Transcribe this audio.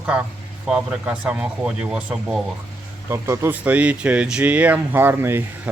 Фабрика самоходів особових. Тобто тут стоїть GM, гарний.